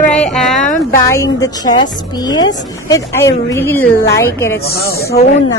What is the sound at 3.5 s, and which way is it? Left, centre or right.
Speech, centre.